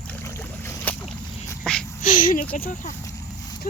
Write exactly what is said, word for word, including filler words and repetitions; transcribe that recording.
หนูก็โทษค่ะ